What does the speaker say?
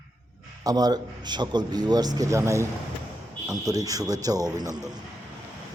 আমার সকল ভিউয়ার্সকে জানাই আন্তরিক শুভেচ্ছা ও অভিনন্দন।